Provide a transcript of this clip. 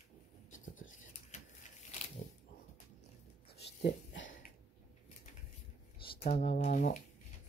ちょっとずれてる。はい。そして、下側の